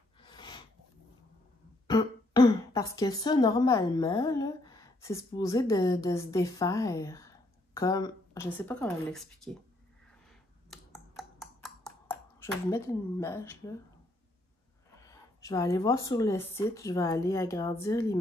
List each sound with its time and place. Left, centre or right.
0.2 s snort: centre
1.9 s speech: centre
10.7 s a sound: centre
15.0 s speech: centre